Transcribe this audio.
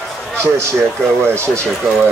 谢谢各位，谢谢各位。